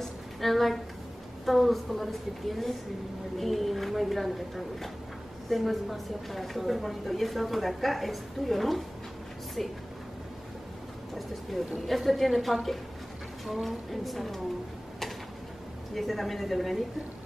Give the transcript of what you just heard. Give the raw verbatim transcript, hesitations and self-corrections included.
And I like todos los colores que tiene y muy grande también. Tengo espacio para todo. Súper bonito. Y este otro de acá es tuyo, ¿no? Sí. Este es tuyo también. Este tiene pocket. Oh, Inside. Y este también es de Brendita.